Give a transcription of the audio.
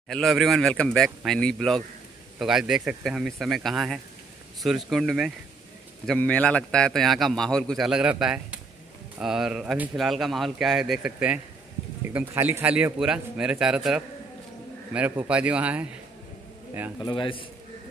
Hello everyone, welcome back my new blog. तो guys देख सकते हैं हम इस समय कहाँ हैं, सूरजकुंड में। जब मेला लगता है तो यहाँ का माहौल कुछ अलग रहता है और अभी फ़िलहाल का माहौल क्या है देख सकते हैं, एकदम खाली खाली है पूरा मेरे चारों तरफ। मेरे फूफा जी वहाँ हैं। Hello guys.